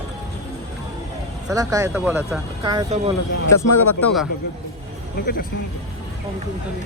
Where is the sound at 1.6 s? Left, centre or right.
Centre.